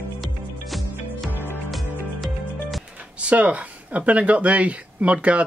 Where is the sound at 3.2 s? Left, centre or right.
Right.